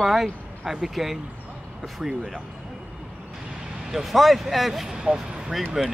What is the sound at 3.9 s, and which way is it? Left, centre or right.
Speech, centre.